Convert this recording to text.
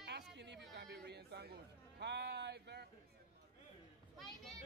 Asking if you can be re-entangled. Hi, very. My name.